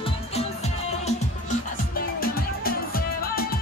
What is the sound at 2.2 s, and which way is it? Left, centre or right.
Music, left.